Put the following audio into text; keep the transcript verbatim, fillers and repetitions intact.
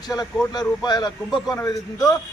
లక్షల కోట్ల రూపాయల కుంభకోణం ఏదైతుందో.